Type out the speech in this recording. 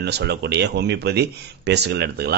சொல்லக்கூடிய ஹோமியோபதி பேஸ்ட்டுகள் எடுத்துக்கலாம்.